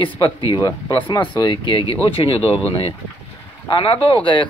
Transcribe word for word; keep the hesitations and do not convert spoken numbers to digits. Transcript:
Из-под пива. Пластмассовые кеги. Очень удобные. А на долгое.